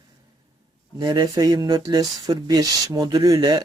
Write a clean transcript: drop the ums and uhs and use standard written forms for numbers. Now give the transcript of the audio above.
NRF24L01 modülüyle.